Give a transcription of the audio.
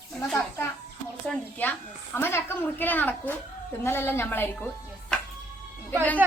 അമ്മ ചക്ക മുറിച്ചോണ്ടിരിക്കുക. അമ്മ ചക്ക മുറിക്കലേ നടക്കൂ, തിന്നലെല്ലാം ഞമ്മളായിരിക്കും. പിന്നെ.